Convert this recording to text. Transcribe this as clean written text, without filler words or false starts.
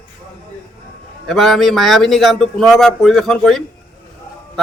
এবাৰ আমি মায়াবিনী গানটো পুনৰবাৰ পৰিৱেশন কৰিম।